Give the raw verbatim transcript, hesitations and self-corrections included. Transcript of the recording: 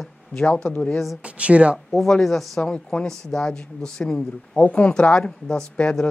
de alta dureza que tira ovalização e conicidade do cilindro. Ao contrário das pedras